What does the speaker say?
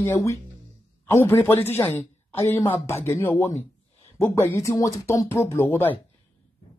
Yẹn wí, àwọn obìnrin politician yẹn, ayé yín máa bàjẹ́ ní ọwọ́ mi. Gbogbo ẹ̀yin tí wọ́n ti tán probe lọ́wọ́ báyìí.